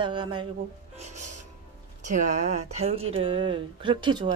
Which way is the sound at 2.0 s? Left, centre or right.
Right.